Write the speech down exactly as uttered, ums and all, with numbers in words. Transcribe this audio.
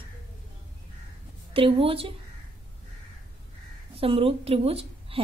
त्रिभुज समरूप त्रिभुज है।